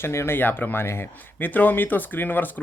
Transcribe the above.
निर्णय याप्रमाणे आहे. मित्र, मी तो स्क्रीनवर.